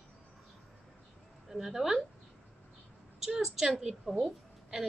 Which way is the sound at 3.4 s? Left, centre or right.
Centre.